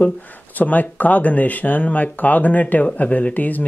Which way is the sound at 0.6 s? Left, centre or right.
Left.